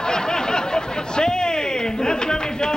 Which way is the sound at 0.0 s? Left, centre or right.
Centre.